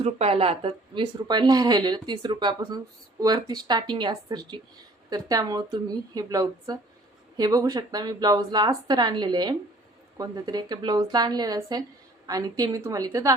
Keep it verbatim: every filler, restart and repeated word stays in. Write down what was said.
रुपयाला, आता वीस रुपयाला नाही राहिलेलं, तीस रुपयापासून वरती स्टार्टिंग आहे अस्तरची. तर त्यामुळं तुम्ही हे ब्लाऊजचं हे बघू शकता, मी ब्लाऊजला अस्तर आणलेलं आहे, कोणत्या तरी एका ब्लाऊजला आणलेलं असेल आणि ते मी तुम्हाला इथं दाखवते.